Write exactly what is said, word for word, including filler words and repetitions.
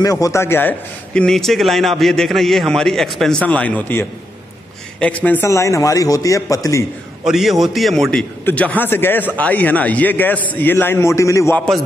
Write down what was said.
में होता क्या है कि नीचे की लाइन आप ये देखना, ये हमारी एक्सपेंशन लाइन होती है। एक्सपेंशन लाइन हमारी होती है पतली और ये होती है मोटी। तो जहां से गैस आई है ना, ये गैस, ये लाइन मोटी मिली, वापस।